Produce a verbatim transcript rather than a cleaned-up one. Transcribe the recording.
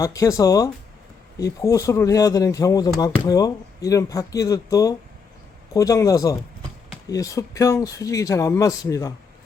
약해서 이 보수를 해야 되는 경우도 많고요. 이런 바퀴들도 고장나서 이 수평 수직이 잘 안 맞습니다.